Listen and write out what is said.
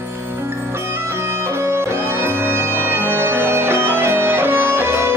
(no speech)